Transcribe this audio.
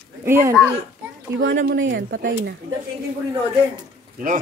Ayan, iwanan mo na yan. Patay na. Sino?